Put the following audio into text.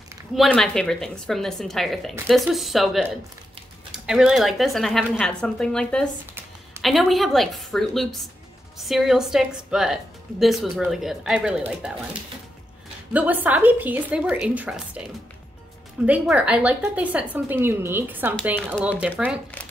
One of my favorite things from this entire thing. This was so good. I really like this, and I haven't had something like this. I know we have like Froot Loops cereal sticks, but this was really good. I really like that one. The wasabi peas, they were interesting. They were. I like that they sent something unique, something a little different.